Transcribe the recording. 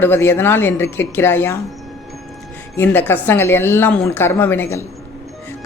எதனால் என்று கேட்கிறாயா? இந்த கஷ்டங்கள் எல்லாம் உன் கர்ம வினைகள்.